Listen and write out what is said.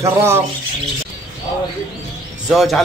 كرار زوج على.